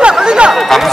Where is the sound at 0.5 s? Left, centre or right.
Centre.